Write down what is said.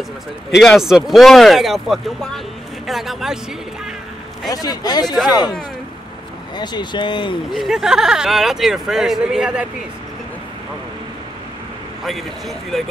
He got support. I got fucking watch, and I got my shit. And she changed. And she changed. Yeah. Nah, that's interference. Hey, let me have that piece. I give you two if you let go.